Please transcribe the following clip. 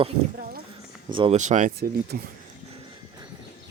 Залишається літом.